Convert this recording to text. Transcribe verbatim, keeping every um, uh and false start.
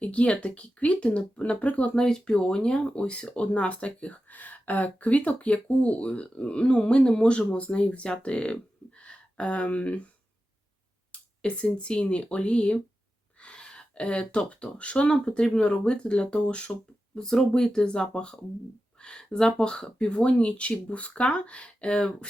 Є такі квіти, наприклад, навіть піонія, ось одна з таких квіток, яку, ну, ми не можемо з неї взяти ем, есенційні олії. Тобто, що нам потрібно робити для того, щоб зробити запах, запах півонії чи бузка?